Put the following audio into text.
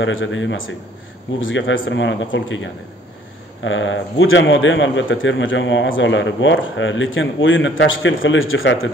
Darajada emas edi. Bu bizga qaysidir ma'noda qo'l kelgan edi. Bu jamoada ham albatta terma jamoa a'zolari bor, lekin o'yinni tashkil qilish jihatidan.